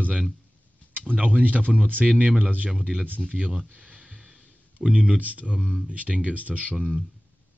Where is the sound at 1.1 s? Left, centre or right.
Right.